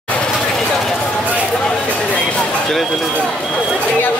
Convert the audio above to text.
चलिए चलिए चलिए।